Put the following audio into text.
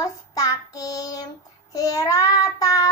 Mustaqim. Siratal.